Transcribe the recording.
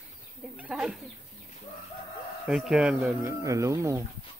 Ya casi. Es que el humo.